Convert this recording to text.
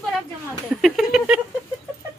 बर्फ जमाते हैं।